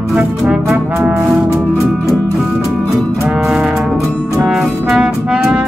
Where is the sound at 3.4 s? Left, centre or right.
Centre.